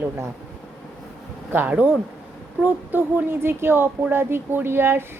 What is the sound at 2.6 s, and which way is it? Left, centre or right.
Speech, right.